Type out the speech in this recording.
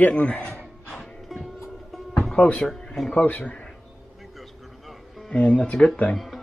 Getting closer and closer, and that's a good thing.